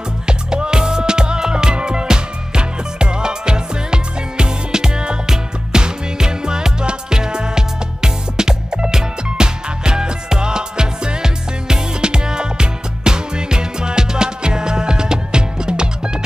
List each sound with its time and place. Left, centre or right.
0.3 s music: centre